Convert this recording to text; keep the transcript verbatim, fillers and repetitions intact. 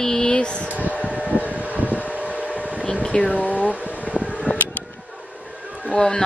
Please. Thank you. Wow.